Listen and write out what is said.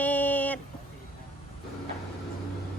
ตร